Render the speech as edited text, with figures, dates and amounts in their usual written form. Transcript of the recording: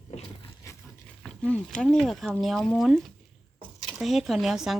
ตางนี้ก็ข้าวเหนียวมูน จะเฮ็ดข้าวเหนียวสัง